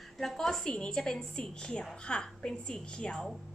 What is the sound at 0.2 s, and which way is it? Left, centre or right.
A woman's voice, centre.